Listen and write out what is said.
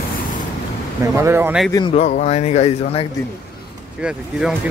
বেঙ্গালোরে অনেক দিন ব্লগ বানাইনি গাইজ, অনেক দিন, ঠিক আছে। কীরকম।